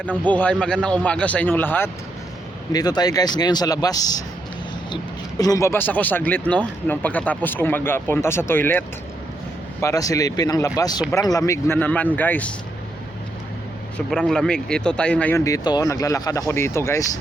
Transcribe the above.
Ng buhay, magandang umaga sa inyong lahat. Dito tayo guys ngayon sa labas. Lumabas ako saglit, no, nung pagkatapos kong magpunta sa toilet para silipin ang labas. Sobrang lamig na naman guys. Sobrang lamig. Ito tayo ngayon dito, oh. Naglalakad ako dito guys.